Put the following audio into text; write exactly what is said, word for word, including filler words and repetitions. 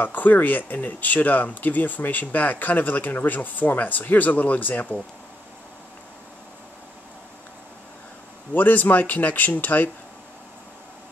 Query it, and it should um, give you information back, kind of like in an original format. So here's a little example. What is my connection type?